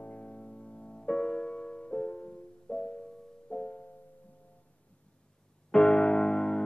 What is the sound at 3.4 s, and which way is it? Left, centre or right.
Music, left.